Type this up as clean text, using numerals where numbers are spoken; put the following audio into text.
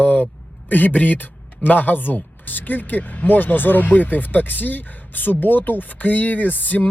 Гібрид на газу. Скільки можна заробити в таксі в суботу в Києві з